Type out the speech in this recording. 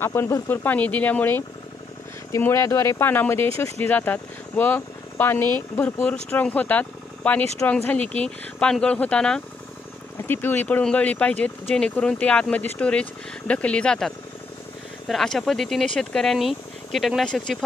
आपण भरपूर पाणी दिल्यामुळे ती मुळ्याद्वारे पानामध्ये शोषली जातात व पाने भरपूर स्ट्रॉंग होतात. पाणी स्ट्रॉंग झाली की पानगळ होताना ती पिवळी पडून गळली पाहिजेत, जेणेकरून ते आतमध्ये स्टोरेज ढकलली जातात. तर अशा पद्धतीने शेतकऱ्यांनी कीटकनाशकची.